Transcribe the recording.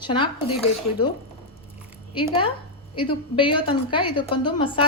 ಚೆನ್ನಾಗಿ ಕುದಿಬೇಕು ಇದು. ಈಗ ಇದು ಬೇಯೋ ತನಕ ಇದಕ್ಕೊಂದು ಮಸಾಲೆ.